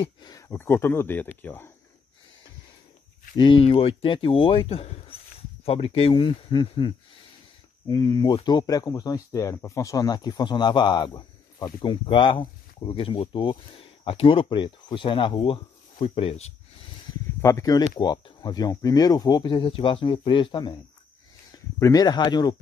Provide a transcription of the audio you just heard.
O que cortou meu dedo aqui, ó. Em 88, fabriquei um motor pré-combustão externa para funcionar, que funcionava a água. Fabriquei um carro, coloquei esse motor aqui em Ouro Preto. Fui sair na rua, fui preso. Fabriquei um helicóptero, um avião. Primeiro voo, precisei ativar, fui preso também. Primeira rádio em Ouro